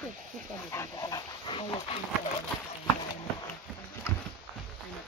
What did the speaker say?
Kuka muuten tätä alle 10 vuotta.